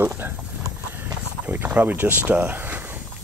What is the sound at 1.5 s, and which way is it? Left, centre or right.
Speech, right.